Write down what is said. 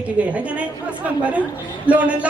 गई आहे का नाही? नंबर लोणंदला.